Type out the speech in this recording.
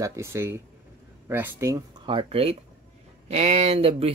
That is a resting heart rate. And the